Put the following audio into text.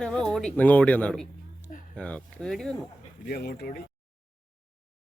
ഓടി. നിങ്ങൾ ഓടി വന്നാടും. ആ, ഓക്കെ. പേടി വന്നു.